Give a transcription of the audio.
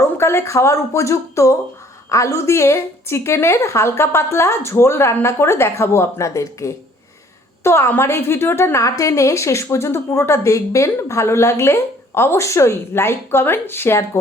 গরমকালে খাওয়ার উপযুক্ত আলু দিয়ে চিকেনের হালকা পাতলা ঝোল রান্না করে দেখাবো আপনাদেরকে। তো আমার এই ভিডিওটা না টেনে শেষ পর্যন্ত পুরোটা দেখবেন, ভালো লাগলে অবশ্যই like, comment, share করবেন।